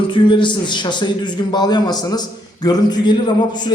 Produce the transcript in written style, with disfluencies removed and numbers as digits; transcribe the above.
Görüntüyü verirsiniz. Şaseyi düzgün bağlayamazsanız görüntü gelir ama sürekli.